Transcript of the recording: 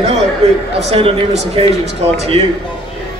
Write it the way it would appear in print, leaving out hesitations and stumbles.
No, I've said on numerous occasions, called to you.